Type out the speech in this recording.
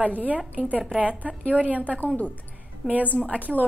Avalia, interpreta e orienta a conduta, mesmo a quilômetros.